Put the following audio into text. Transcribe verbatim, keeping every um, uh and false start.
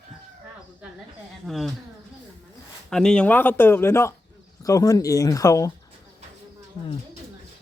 ข้าวคือกันแล้วแต่ อ่า เออเพิ่นละมัน อันนี้ยังว่าเขาเติบเลยเนาะเขาเฮิ่นเองเขา อืม